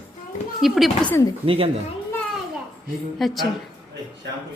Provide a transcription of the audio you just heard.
ఇప్పుడు ఇప్పేసింది. నీకెంత? అచ్చా.